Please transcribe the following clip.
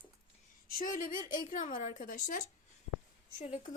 Şöyle bir ekran var arkadaşlar. Şöyle.